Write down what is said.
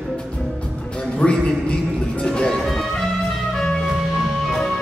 And breathing deeply today.